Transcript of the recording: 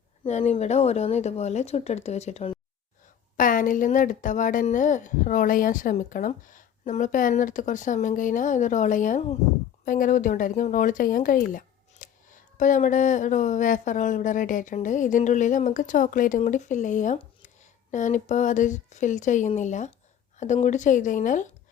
ഞാനിവിടെ ഓരോന്നും ഇതുപോലെ ചുട്ടെടുത്ത് വെച്ചിട്ടുണ്ട്. പാനിൽ നിന്ന് എടുത്ത പാടെ തന്നെ റോൾ ചെയ്യാൻ ശ്രമിക്കണം. നമ്മൾ പാനിൽ നിന്ന് എടുത്ത് കുറച്ച് സമയം കഴിഞ്ഞാൽ ഇത് റോൾ ചെയ്യാൻ ഭയങ്കര ബുദ്ധിമുട്ടായിരിക്കും, റോൾ ചെയ്യാൻ കഴിയില്ല. അപ്പോൾ നമ്മുടെ വേഫർ റോൾ ഇവിടെ റെഡി ആയിട്ടുണ്ട്. ഇതിന്റെ ഉള്ളിൽ നമുക്ക് ചോക്ലേറ്റും കൂടി ഫിൽ ചെയ്യാം. ഞാനിപ്പോൾ അത് ഫിൽ ചെയ്യുന്നില്ല. അതും കൂടി ചെയ്ത് കഴിഞ്ഞാൽ.